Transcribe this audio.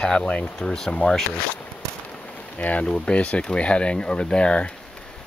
Paddling through some marshes, and we're basically heading over there.